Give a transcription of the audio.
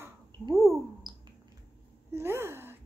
Ooh, look.